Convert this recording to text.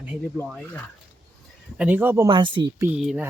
ให้เรียบร้อยอ่ะ อันนี้ก็ประมาณ 4 ปีนะ